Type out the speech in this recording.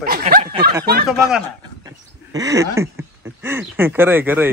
तुमचं बघा ना. खरंय खरंय.